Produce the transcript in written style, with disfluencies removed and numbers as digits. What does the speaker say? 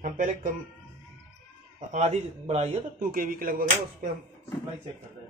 हम पहले कम आधी बढ़ाई है तो 2 kV के लगभग है, उस पर हम सप्लाई चेक कर रहे हैं।